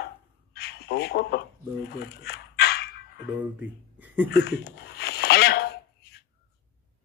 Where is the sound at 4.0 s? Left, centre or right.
Centre.